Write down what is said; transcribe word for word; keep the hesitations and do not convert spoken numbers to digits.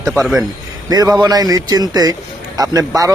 পারবেন নির্ভাবনায়, নিশ্চিন্তে আপনি বারো।